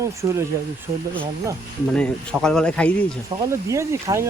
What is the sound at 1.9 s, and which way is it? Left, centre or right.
Speech, centre.